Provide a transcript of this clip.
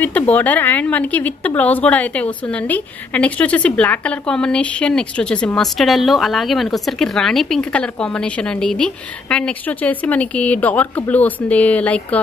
With border and మనకి with blouse కూడా అయితే వస్తుందండి. అండ్ నెక్స్ట్ వచ్చేసి black colour combination, next వచ్చేసి మస్టర్డ్ ఎల్లో, అలాగే మనకి వచ్చేసరికి రాణి pink colour combination అండి ఇది. అండ్ నెక్స్ట్ వచ్చేసి మనకి డార్క్ బ్లూ వస్తుంది, లైక్.